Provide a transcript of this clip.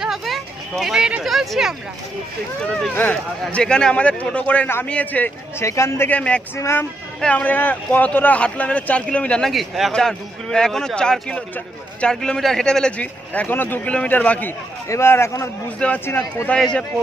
হবে, হেঁটে হেঁটে চলছি আমরা। হ্যাঁ, যেখানে আমাদের টোটো করে নামিয়েছে সেখান থেকে ম্যাক্সিমাম আমরা এখানে কতটা হাঁটলাম, এটা 4 কিলোমিটার নাকি? এখনো 4 কিলোমিটার হেঁটে ফেলেছি, এখনো 2 কিলোমিটার বাকি। এবার এখনো বুঝতে পারছি না কোথায় এসে।